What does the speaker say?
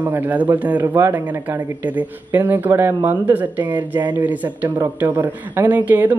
കണ്ടില്ല. അതുപോലെ തന്നെ റിവാർഡ് എങ്ങനെയൊക്കെയാണ് കിട്ടിയത്. പിന്നെ നിങ്ങൾക്ക് ഇവിടെ month setting January, September, October, അങ്ങനെ നിങ്ങൾക്ക് ഏത്